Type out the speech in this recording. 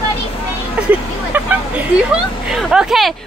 Okay.